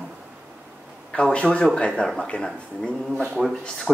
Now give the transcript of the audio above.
顔表情変えたら負けなんですね。みんなこうしつこい。